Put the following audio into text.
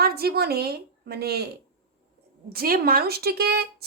জীবনে মানে যে মানুষটিকে।